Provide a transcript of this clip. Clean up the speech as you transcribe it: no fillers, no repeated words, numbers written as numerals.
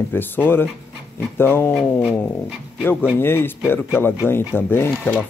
Impressora. Então eu ganhei, espero que ela ganhe também, que ela